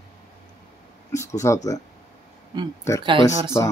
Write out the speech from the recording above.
Scusate per questa.